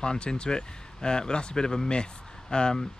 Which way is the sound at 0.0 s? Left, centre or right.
Left.